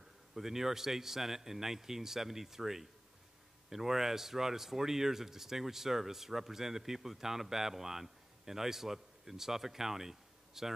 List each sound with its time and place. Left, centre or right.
0.3 s speech: centre